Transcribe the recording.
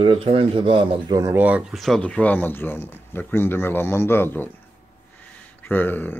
Direttamente da Amazon, l'ho acquistato su Amazon e quindi me l'ha mandato, cioè.